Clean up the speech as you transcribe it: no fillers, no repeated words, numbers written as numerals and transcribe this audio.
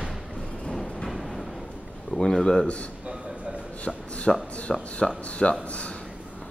The winner does. Shots, shots, shots, shots, shots.